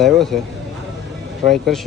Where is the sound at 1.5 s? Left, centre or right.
Centre.